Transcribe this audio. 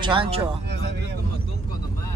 Chancho. Es como Tunco nomás.